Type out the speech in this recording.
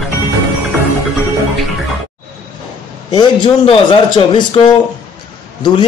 1 जून 2024 को धुलिया।